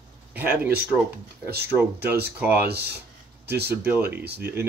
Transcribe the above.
Having a stroke does cause disabilities.